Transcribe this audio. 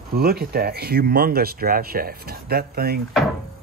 Look at that humongous drive shaft. That thing.